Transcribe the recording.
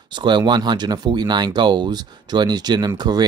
scoring 149 goals during his Gillingham career.